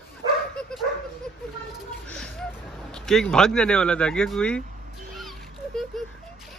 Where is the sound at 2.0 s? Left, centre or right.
Centre.